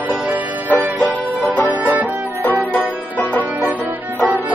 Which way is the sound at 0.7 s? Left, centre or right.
Left.